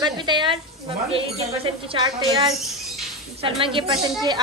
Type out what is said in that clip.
भी तैयार, मम्मी की पसंद की चाट तैयार, सलमा के पसंद के।